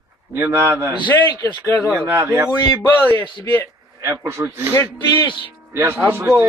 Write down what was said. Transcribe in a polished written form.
Не надо. Женька сказал, Не надо, что уебал я себе Я пошутил. Кирпич Я ж пошутил. об голову.